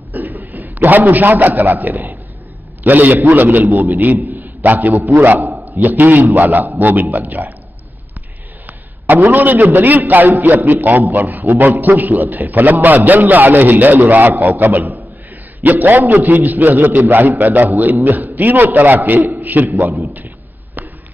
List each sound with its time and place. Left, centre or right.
0.1 s a man's voice: right
9.3 s a man's voice: right